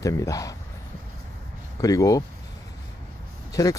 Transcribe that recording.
됩니다. 그리고 체력.